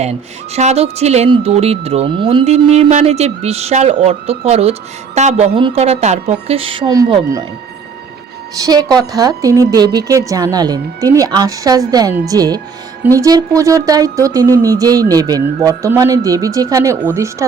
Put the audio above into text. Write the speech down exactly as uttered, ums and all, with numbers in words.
সাধক ছিলেন দরিদ্র। মন্দির নির্মাণে যে বিশাল অর্থ খরচ, তা বহন করা তার পক্ষে সম্ভব নয়। সে কথা তিনি দেবীকে জানালেন। তিনি আশ্বাস দেন যে নিজের পুজোর দায়িত্ব তিনি নিজেই নেবেন। বর্তমানে দেবী যেখানে অধিষ্ঠা।